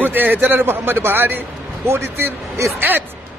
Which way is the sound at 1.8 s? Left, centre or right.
Right.